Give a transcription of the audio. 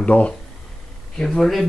Che vorrebbe.